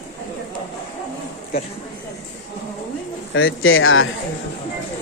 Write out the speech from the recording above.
Kare che.